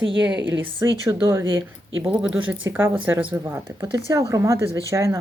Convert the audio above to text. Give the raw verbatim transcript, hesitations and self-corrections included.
Є і ліси чудові, і було би дуже цікаво це розвивати. Потенціал громади, звичайно,